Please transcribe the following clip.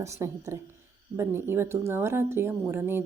ಸ್ನೇಹಿತರೆ, ಬನ್ನಿ ಇವತ್ತು ನವರಾತ್ರಿಯ ಮೂರನೇ.